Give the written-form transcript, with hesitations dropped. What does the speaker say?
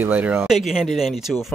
Later on. Take your handy dandy tool from